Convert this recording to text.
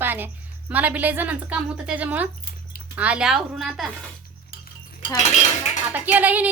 पाण्या मला बी लय जणांचं काम होतं, त्याच्यामुळं आल्या आवरून आता. आता केलं हिने.